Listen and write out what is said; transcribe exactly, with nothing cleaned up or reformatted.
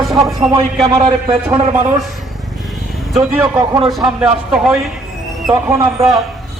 সব সময় ক্যামেরার পেছনের মানুষ, যদিও কখনো সামনে আসতে হয়, তখন আমরা।